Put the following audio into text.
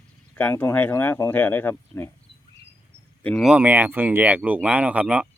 กลางทุ่งไฮ่ทุ่งนาของแท้เลยครับนี่ เป็นงัวแม่เพิ่งแยกลูกมาเนาะครับเนาะ